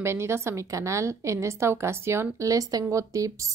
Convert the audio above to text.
Bienvenidas a mi canal. En esta ocasión les tengo tips.